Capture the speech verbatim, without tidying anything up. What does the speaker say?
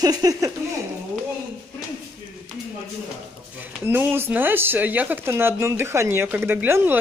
Ну, он, в принципе, фильм один раз посмотрел. Ну, знаешь, я как-то на одном дыхании, я когда глянула,